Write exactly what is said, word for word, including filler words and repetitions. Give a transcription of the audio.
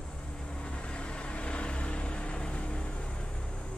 (no speech)